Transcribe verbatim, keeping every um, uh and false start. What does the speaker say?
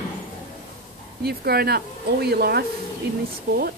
You've grown up all your life in this sport.